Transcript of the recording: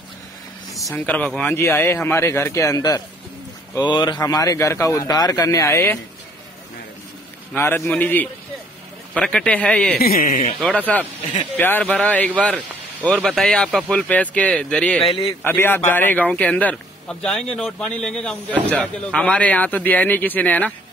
शंकर भगवान जी आए हमारे घर के अंदर और हमारे घर का उद्धार करने आए। नारद मुनि जी प्रकटे है ये। थोड़ा सा प्यार भरा एक बार और बताइए आपका फुल पेज के जरिए। अभी आप जा रहे हैं गांव के अंदर, अब जाएंगे नोट पानी लेंगे गांव के। अच्छा, हमारे यहाँ तो दिया नहीं किसी ने, है ना?